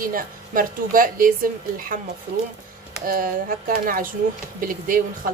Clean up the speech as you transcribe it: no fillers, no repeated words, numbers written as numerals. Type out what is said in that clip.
مرتوبه لازم اللحم مفروم. هكا نعجنوه بالكدا ونخلط.